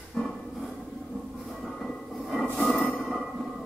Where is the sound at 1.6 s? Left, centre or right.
Centre.